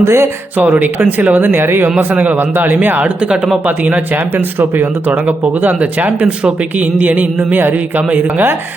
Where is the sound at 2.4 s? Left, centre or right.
Right.